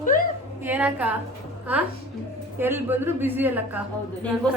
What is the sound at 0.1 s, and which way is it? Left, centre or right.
Speech, left.